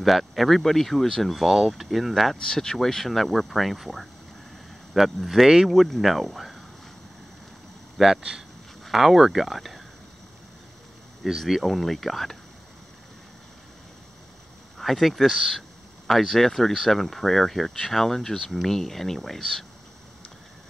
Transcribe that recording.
That everybody who is involved in that situation that we're praying for, that they would know that our God is the only God. I think this Isaiah 37 prayer here challenges me anyways.